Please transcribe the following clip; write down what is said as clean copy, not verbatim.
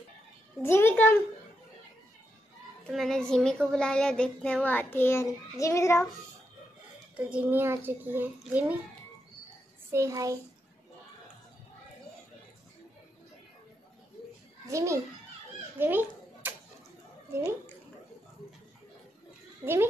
Jimmy कम। तो मैंने Jimmy को बुला लिया, देखते हैं वो आती है या नहीं। जिमी इधर आओ। तो जिमी आ चुकी है। जिमी से हाय। Jimmy, Jimmy, Jimmy, Jimmy.